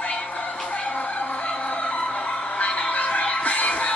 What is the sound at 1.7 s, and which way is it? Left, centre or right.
Music, left.